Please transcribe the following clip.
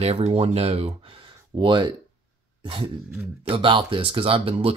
Everyone know what about this, because I've been looking.